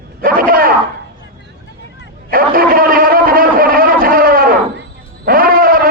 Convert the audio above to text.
గట్టిగా రెడ్డి గారు, దినేష్ రెడ్డి గారు, జిల్లాల వారు.